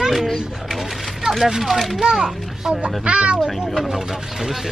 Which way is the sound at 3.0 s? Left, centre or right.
Right.